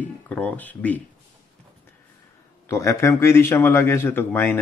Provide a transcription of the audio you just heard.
Cross B. તો FM કઈ દિશામાં લાગે છે? તો માઇનસ.